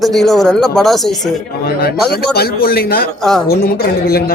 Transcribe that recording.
Kilo வரும். எல்லாம் படா size. பல் போடலைங்கண்ணா. ஒன்று மட்டும் ரெண்டு பிள்ளைங்கண்ணா.